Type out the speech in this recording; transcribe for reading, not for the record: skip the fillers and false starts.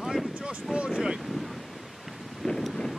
Hi with Josh Morjay.